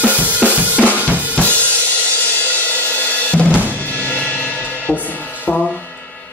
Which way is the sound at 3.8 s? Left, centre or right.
Left.